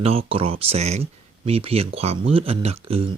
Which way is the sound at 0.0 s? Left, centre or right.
Right.